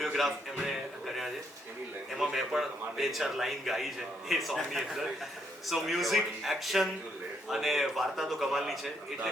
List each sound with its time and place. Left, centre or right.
0.0 s speech: centre
0.5 s a sound: centre
2.1 s a man's voice: centre